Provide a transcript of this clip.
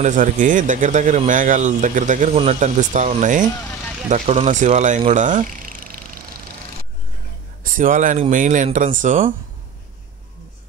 ఉండేసరికి దగ్గర దగ్గర మేఘాలు దగ్గర దగ్గరకు ఉన్నట్టు అనిపిస్తూ ఉన్నాయి. అక్కడున్న శివాలయం కూడా, శివాలయానికి మెయిన్ ఎంట్రన్స్.